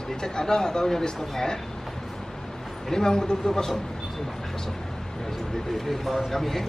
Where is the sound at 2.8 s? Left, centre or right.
Left.